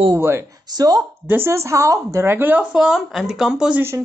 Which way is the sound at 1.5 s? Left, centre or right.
Right.